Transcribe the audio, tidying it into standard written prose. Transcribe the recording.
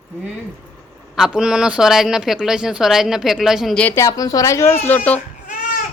आपण म्हणून स्वराजनं फेकलं असेल, स्वराजनं फेकलं असेल, जे ते आपण स्वराजवरच लोटो.